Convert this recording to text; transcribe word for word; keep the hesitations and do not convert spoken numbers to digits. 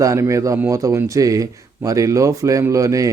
దాని మీద మూత ఉంచి మరి లో ఫ్లేమ్లోని.